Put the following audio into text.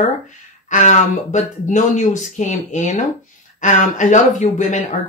But no news came in. A lot of you women are